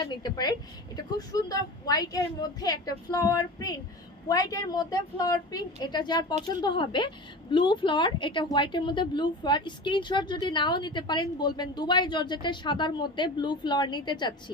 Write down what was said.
নিতে পারেন। এটা খুব সুন্দর হোয়াইটের মধ্যে একটা ফ্লাওয়ার প্রিন্ট, হোয়াইটের মধ্যে ফ্লাওয়ার প্রিন্ট, এটা যার পছন্দ হবে। ব্লু ফ্লাওয়ার, এটা হোয়াইটের মধ্যে blue flower. Screenshot যদি নাও নিতে পারেন, বলবেন দুবাই জর্জেটের সাদার মধ্যে ব্লু ফ্লাওয়ার নিতে চাচ্ছি।